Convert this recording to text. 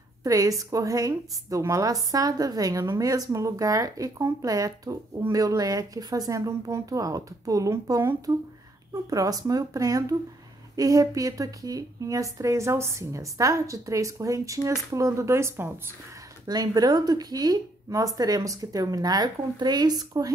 Três correntes, dou uma laçada, venho no mesmo lugar e completo o meu leque fazendo um ponto alto. Pulo um ponto, no próximo eu prendo e repito aqui minhas três alcinhas, tá? De três correntinhas, pulando dois pontos. Lembrando que nós teremos que terminar com três correntinhas.